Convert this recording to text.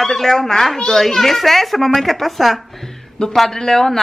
Padre Leonardo aí. Licença, mamãe quer passar. Do Padre Leonardo.